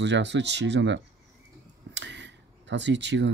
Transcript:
指甲是齐整的，它是齐整。